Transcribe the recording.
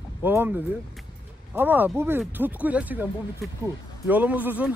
Babam dedi. Ama bu bir tutku, gerçekten bu bir tutku. Yolumuz uzun.